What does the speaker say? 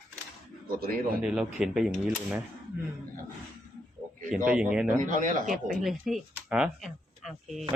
กดตัวนี้ลง เดี๋ยวเราเขียนไปอย่างนี้เลยไหม อืม นะครับโอเค เขียนไปอย่างเงี้ยเนอะ มีเท่านี้เหรอครับผม เก็บไปเลย ฮะ อ่ะโอเค